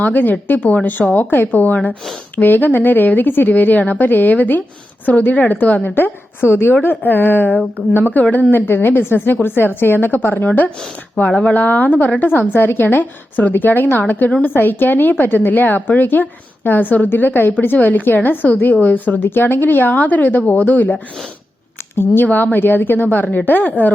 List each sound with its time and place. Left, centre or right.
0.0 s a woman's voice: left